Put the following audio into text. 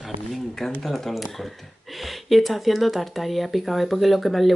A mí me encanta la tabla de corte. Y está haciendo tartaría picado, porque es lo que más le